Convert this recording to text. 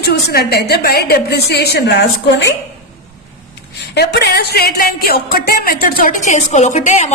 చూసినట్టయితే by depreciation రాసుకొని ఎప్పుడైనా స్ట్రేట్ లైన్ కి ఒక్కటే మెథడ్ తోటి చేసుకోవాలి, ఒకటే.